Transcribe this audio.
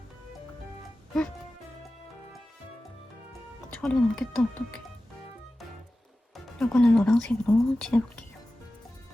응? 처리 남겠다, 어떡해. 이거는 노란색으로 칠해볼게요.